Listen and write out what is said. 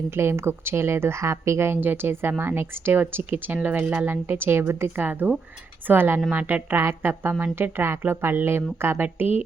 ఇంట్లో ఏం కుక్ చేయలేదు, హ్యాపీగా ఎంజాయ్ చేసామా. నెక్స్ట్ డే వచ్చి కిచెన్లో వెళ్ళాలంటే చేయబుద్ధి కాదు. సో అలా అన్నమాట. ట్రాక్ తప్పామంటే ట్రాక్లో పడలేము కాబట్టి.